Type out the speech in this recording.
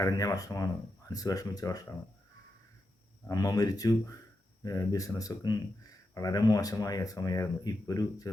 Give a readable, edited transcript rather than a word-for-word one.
കരഞ്ഞ വർഷമാണ്, മനസ്സ് വിഷമിച്ച വർഷമാണ്. അമ്മ മരിച്ചു, ബിസിനസ്സൊക്കെ വളരെ മോശമായ സമയമായിരുന്നു. ഇപ്പോൾ ഒരു.